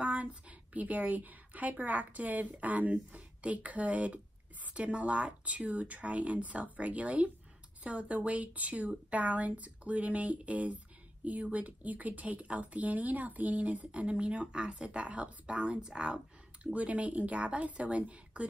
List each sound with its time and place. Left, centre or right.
0.0 s a woman's voice: right
16.7 s a woman's voice: right